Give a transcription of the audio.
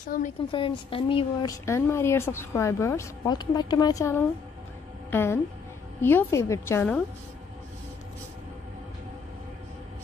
Assalamu alaikum friends and viewers and my dear subscribers, welcome back to my channel and your favorite channel.